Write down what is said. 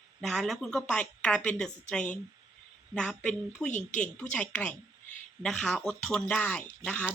นะคะแล้วคุณก็ไปกลายเป็น The Strength นะเป็นผู้หญิงเก่งผู้ชายแกร่ง นะคะ อดทนได้นะคะ